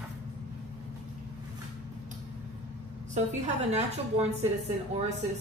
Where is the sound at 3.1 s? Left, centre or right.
Right.